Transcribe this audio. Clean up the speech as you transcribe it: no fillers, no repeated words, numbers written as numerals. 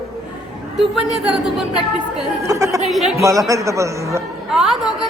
तू पण ये जरा, तू पण प्रॅक्टिस कर. मला नाही तिथं बसायचं. हा, दोघं.